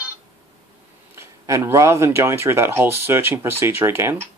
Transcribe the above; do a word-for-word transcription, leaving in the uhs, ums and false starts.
And rather than going through that whole searching procedure again,